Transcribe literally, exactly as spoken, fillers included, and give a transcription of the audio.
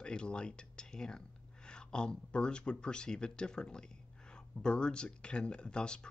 A light tan. Um, birds would perceive it differently. Birds can thus